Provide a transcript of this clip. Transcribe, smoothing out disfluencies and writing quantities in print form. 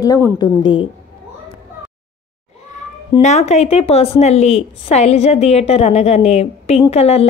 లో ఉంటుంది. నాకైతే పర్సనల్లీ శైలజ థియేటర్ అనగానే పింక్ కలర్.